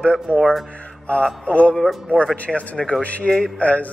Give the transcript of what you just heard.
Bit more of a chance to negotiate as.